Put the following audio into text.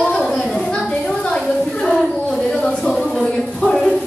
계단 내려오다 이거 들려오고 내려다 저도 모르게 펄.